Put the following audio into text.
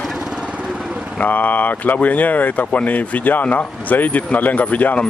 Na klabu yenyewe itakuwa ni vijana zaidi, tunalenga vijana.